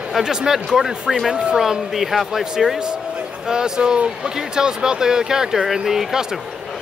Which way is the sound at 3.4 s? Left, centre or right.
Centre.